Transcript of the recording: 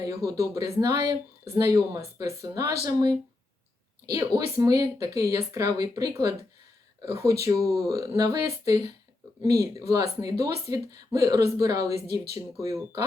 Його добре знає, знайома з персонажами. І ось ми такий яскравий приклад хочу навести, мій власний досвід. Ми розбирали з дівчинкою.